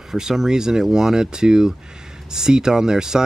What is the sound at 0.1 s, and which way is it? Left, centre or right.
Speech, centre.